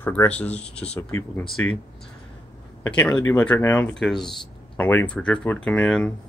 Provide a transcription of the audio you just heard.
Progresses, just so people can see. I can't really do much right now because I'm waiting for driftwood to come in.